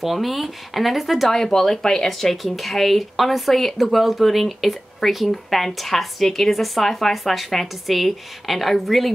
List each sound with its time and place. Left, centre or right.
0.0 s speech: centre
1.3 s speech: centre
2.4 s speech: centre